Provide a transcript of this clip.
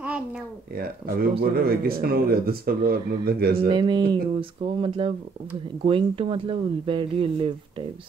या अभी वो बोल रहे वेकेशन हो गया तो सब लोग अपने अपने घर से। नहीं, उसको मतलब गोइंग टू मतलब where do you live types.